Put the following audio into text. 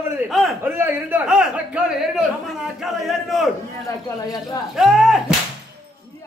வருதா இருந்தால் அக்கால ஏறினோர். அக்கால ஏறினோர். அக்கால ஏறா.